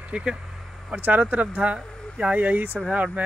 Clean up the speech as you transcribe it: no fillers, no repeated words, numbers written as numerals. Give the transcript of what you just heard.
ठीक है। और चारों तरफ यहाँ यही सब है। और मैं।